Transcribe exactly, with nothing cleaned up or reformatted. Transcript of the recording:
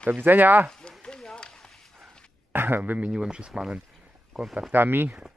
Do widzenia! Do widzenia. Wymieniłem się z panem kontaktami.